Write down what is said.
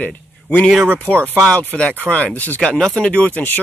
We need a report filed for that crime. This has got nothing to do with insurance.